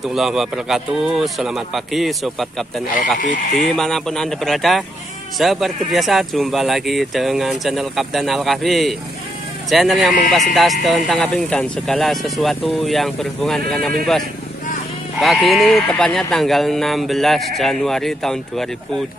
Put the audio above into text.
Warahmatullahi wabarakatuh. Selamat pagi Sobat Kapten Al-Kahfi dimanapun Anda berada. Seperti biasa jumpa lagi dengan channel Kapten Al-Kahfi, channel yang mengupas tuntas tentang kambing dan segala sesuatu yang berhubungan dengan kambing bos. Pagi ini tepatnya tanggal 16 Januari tahun 2000.